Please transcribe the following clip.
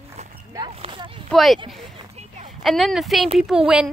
And then the same people win.